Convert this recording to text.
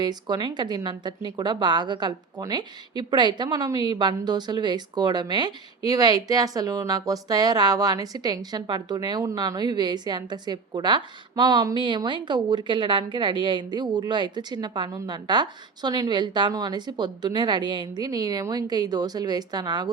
వేసుకొని ఇంకా దీన్నంతటిని కూడా బాగా కలుపుకొని ఇప్పుడైతే మనం ఈ బన్ దోసలు వేసుకోవడమే. ఇవైతే అసలు నాకు వస్తాయా రావా అనేసి టెన్షన్ పడుతూనే ఉన్నాను ఇవి వేసే అంతసేపు కూడా. మా మమ్మీ ఏమో ఇంకా ఊరికెళ్ళడానికి రెడీ అయింది. ఊర్లో అయితే చిన్న పని ఉందంట. సో నేను వెళ్తాను అనేసి పొద్దున్నే రెడీ అయింది. నేనేమో ఇంకా ఈ దోశలు వేస్తాను ఆగు.